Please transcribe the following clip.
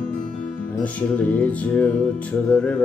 And she leads you to the river.